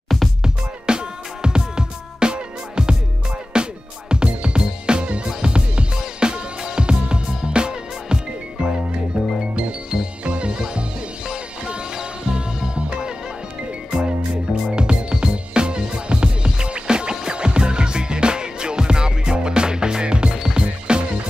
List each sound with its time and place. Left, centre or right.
0.4 s music: right